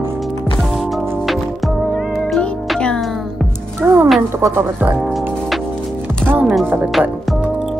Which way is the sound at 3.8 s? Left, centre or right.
Right.